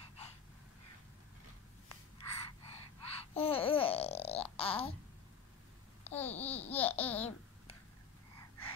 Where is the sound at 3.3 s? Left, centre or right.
Centre.